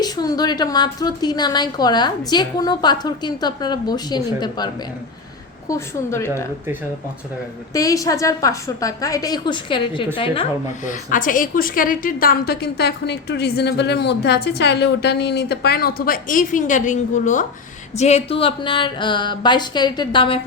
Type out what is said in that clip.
সুন্দর, এটা মাত্র 3 আনাই করা। যে কোনো পাথর কিন্তু আপনারা বসিয়ে নিতে পারবেন। খুব সুন্দর এটা। 23,500 টাকা আসবে। 23,500 টাকা। এটা 21 ক্যারেটের, তাই না? হলমার্ক করেছে। আচ্ছা, 21 ক্যারেটের দামটা কিন্তু এখন একটু রিজনেবলের মধ্যে আছে, চাইলে ওটা নিয়ে নিতে পারেন। অথবা এই ফিঙ্গার রিংগুলো, যেহেতু আপনার 22 ক্যারেটের দাম এখন।